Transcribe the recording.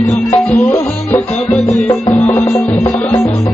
सोहम शब्द उचारो।